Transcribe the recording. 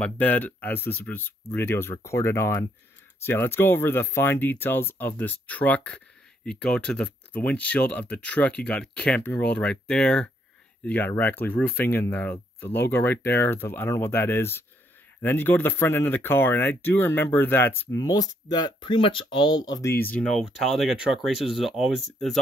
My bed as this video is recorded on. So yeah, let's go over the fine details of this truck. You go to the windshield of the truck. You got Camping World right there. You got Rackley Roofing and the logo right there. I don't know what that is. And then you go to the front end of the car, and I do remember that pretty much all of these, you know, Talladega truck races is always